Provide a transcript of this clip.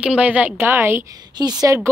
By that guy. He said go.